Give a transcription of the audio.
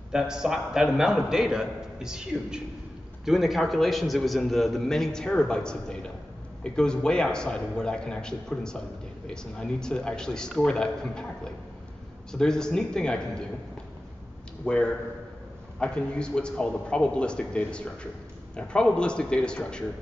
That amount of data is huge. Doing the calculations, it was in the many terabytes of data. It goes way outside of what I can actually put inside of a database, and I need to actually store that compactly. So there's this neat thing I can do where I can use what's called a probabilistic data structure. And a probabilistic data structure